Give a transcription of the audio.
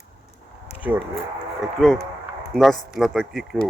Чорний. Ото у нас на такі клюва.